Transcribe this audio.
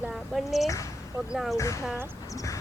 બંને પગના અંગૂઠા.